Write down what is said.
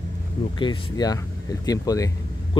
Lo que es ya el tiempo de